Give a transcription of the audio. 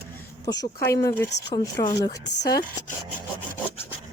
Poszukajmy więc kontrolnych C.